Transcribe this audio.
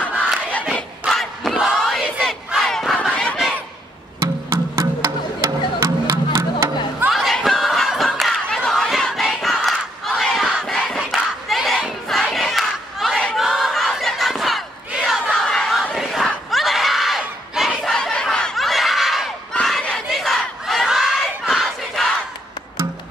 埋一邊，喂，唔好意思，係行埋一邊。我哋高考風格，你同我一比較啊！我哋藍者清白，你哋唔使驚訝。我哋高考一登場，呢度就係我主場。我哋係理想最強，我哋係萬人之上，我哋威霸全場。